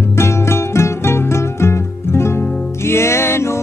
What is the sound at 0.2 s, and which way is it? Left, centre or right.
Music, left.